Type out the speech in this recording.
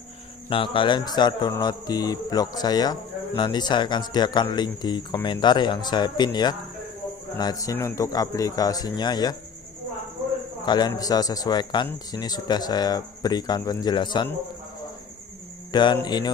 Nah, kalian bisa download di blog saya. Nanti saya akan sediakan link di komentar yang saya pin ya. Nah, di sini untuk aplikasinya ya. Kalian bisa sesuaikan. Di sini sudah saya berikan penjelasan. Dan ini